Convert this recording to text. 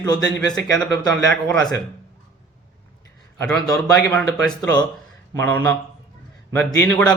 వద్దని చెప్పేసి కేంద్ర ప్రభుత్వం లేఖ కూడా రాశారు. అటువంటి దౌర్భాగ్యమైన పరిస్థితిలో మనం ఉన్నాం. మరి దీన్ని కూడా.